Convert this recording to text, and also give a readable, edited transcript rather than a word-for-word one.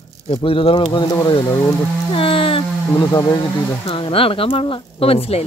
എപ്പോഴും 24 മണിക്കൂർ നിന്റെ പുറകെയല്ലേ, അതുകൊണ്ട് ഒന്നിനും സമയം കിട്ടിയില്ല. അങ്ങനെ നടക്കാൻ പാടില്ല, ഇപ്പൊ മനസ്സിലായില്ലേ?